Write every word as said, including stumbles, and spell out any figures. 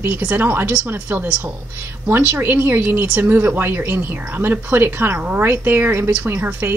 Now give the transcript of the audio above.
Because I don't, I just wanna fill this hole. Once you're in here, you need to move it while you're in here. I'm gonna put it kinda right there in between her face.